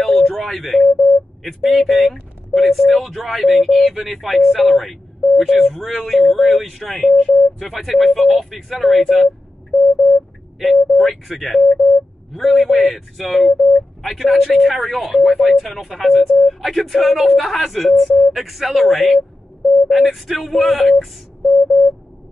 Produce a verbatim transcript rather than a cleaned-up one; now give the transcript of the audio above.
Driving. It's beeping, but it's still driving even if I accelerate, which is really, really strange. So if I take my foot off the accelerator, it brakes again. Really weird. So I can actually carry on. What if I turn off the hazards? I can turn off the hazards, accelerate, and it still works.